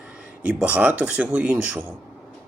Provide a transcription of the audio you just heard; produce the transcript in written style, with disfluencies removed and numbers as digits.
І багато всього іншого.